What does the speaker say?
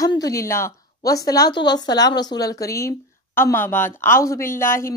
अल्हम्दुलिल्लाह वस्सलातु वस्सलाम रसूल करीम, अम्मा बाद, आऊज़ु बिल्लाहि।